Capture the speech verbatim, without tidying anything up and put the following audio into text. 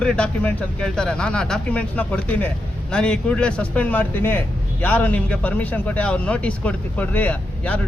Documents ಅಂತ ಕೇಳ್ತಾರೆ. ನಾನು ಆ ಡಾಕ್ಯುಮೆಂಟ್ಸ್ನ ಕೊಡ್ತೀನಿ. ನಾನು ಈ ಕೂಡಲೇ ಸಸ್ಪೆಂಡ್ ಮಾಡ್ತೀನಿ. ಯಾರು ನಿಮಗೆ ಪರ್ಮಿಷನ್ ಕೊಟ್ಟೆ ಅವ್ರು ನೋಟಿಸ್ ಕೊಡ್ತಿ ಕೊಡ್ರಿ ಯಾರು.